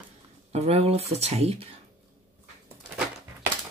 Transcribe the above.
A roll of the tape.